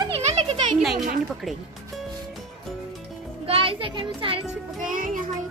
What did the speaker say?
नहीं ना लेके जाएगी? नहीं, नहीं पकड़ेगी। गाइस देखें, बेचारे छिप गए हैं यहाँ।